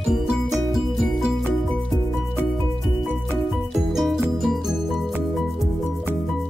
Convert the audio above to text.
(no speech)